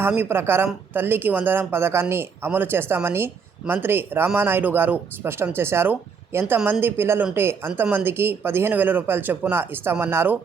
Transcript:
హామీ ప్రకారం తల్లికి వందనం పథకాన్ని అమలు చేస్తామని మంత్రి రామానాయుడు గారు స్పష్టం చేశారు. ఎంతమంది పిల్లలుంటే అంతమందికి 15,000 రూపాయల చొప్పున ఇస్తామన్నారు.